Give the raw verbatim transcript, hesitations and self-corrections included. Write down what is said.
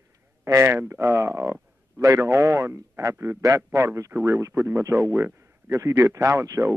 And uh, later on, after that part of his career was pretty much over with, I guess he did talent shows.